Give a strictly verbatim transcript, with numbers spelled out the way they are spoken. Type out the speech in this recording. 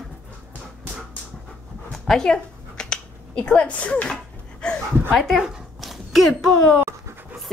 Right here. Eclipse. Right there. Good boy.